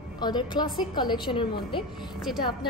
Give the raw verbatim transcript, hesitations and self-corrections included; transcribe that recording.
ওদের ক্লাসিক কালেকশনের মধ্যে, যেটা আপনার।